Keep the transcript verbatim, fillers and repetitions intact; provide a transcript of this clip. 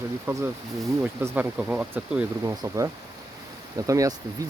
Jeżeli wchodzę w miłość bezwarunkową, akceptuję drugą osobę, natomiast widzę,